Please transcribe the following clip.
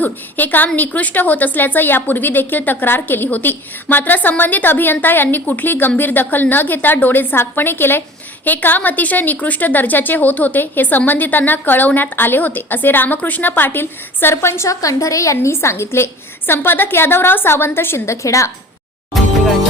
हे काम निकृष्ट होत असल्याचं यापूर्वी देखील तक्रार केली होती. मात्र संबंधित अभियंता यांनी कुठली गंभीर दखल न घेता डोळे झाकपणे केले. हे काम अतिशय निकृष्ट दर्जाचे होत होते, हे संबंधितांना कळवण्यात आले होते, असे रामकृष्ण पाटील, सरपंच कंढरे यांनी सांगितले. संपादक यादवराव सावंत, शिंदखेडा.